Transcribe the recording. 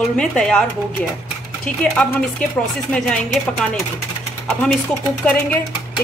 में तैयार हो गया है। ठीक है, अब हम इसके प्रोसेस में जाएंगे पकाने के। अब हम इसको कुक करेंगे।